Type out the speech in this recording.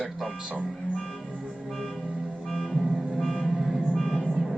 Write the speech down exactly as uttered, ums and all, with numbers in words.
Thompson.